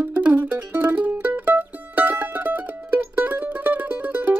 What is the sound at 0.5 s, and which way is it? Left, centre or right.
Mandolin, right.